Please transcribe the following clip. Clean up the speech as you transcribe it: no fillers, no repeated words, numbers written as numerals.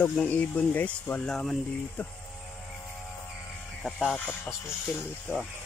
Ng ibon guys, wala man dito. Kakatakot pasukin dito ah.